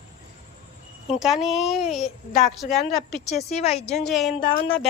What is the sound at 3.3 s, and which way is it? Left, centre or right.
Speech, left.